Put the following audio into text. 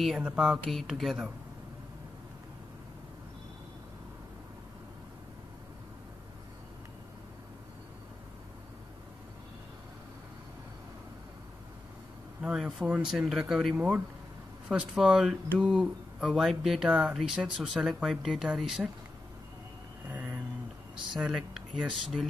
And the power key together. Now your phone's in recovery mode. First of all, do a wipe data reset. So select wipe data reset and select yes, delete.